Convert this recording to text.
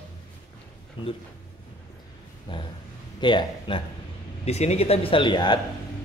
Mundur. Nah, oke ya. Nah, di sini kita bisa lihat.